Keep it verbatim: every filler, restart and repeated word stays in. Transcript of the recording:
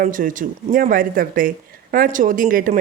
ചോദിച്ചു, ഞാൻ വാരിത്തരട്ടെ? ആ ചോദ്യം കേട്ട്.